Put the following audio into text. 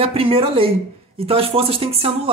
A primeira lei. Então as forças têm que se anular.